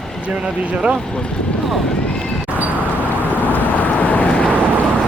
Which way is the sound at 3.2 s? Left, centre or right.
Left.